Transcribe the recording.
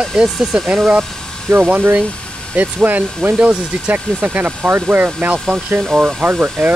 Is system interrupt? If you're wondering, it's when Windows is detecting some kind of hardware malfunction or hardware error.